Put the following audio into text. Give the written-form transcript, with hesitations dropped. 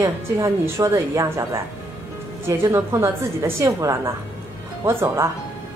就像你说的一样，小白，姐就能碰到自己的幸福了呢。我走了。